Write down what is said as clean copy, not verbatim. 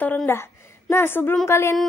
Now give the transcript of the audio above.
rendah. Nah, sebelum kalian